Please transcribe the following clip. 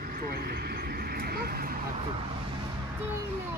ચોય નહીં. સાચું.